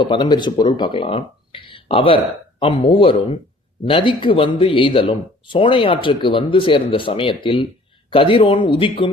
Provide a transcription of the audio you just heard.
பதம் பிரிச்சு பொருள் பார்க்கலாம். அவர் அம்மூவரும் நதிக்கு வந்து எய்தலும் சோனையாற்றுக்கு வந்து சேர்ந்த சமயத்தில் கதிரோன் உதிக்கும்.